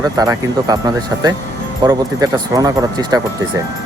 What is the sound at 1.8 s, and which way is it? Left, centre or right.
Speech, centre.